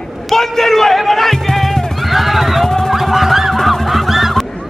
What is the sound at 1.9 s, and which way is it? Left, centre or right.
Music, centre.